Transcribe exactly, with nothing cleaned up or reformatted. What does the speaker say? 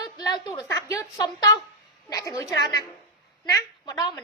តលើកទូរស័ព្ទយឺតសុំទោសអ្នកជំងឺច្រើនណាស់ណាម្ដង។